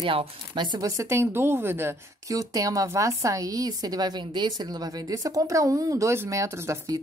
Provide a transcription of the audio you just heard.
Mas se você tem dúvida que o tema vai sair, se ele vai vender, se ele não vai vender, você compra 1, 2 metros da fita.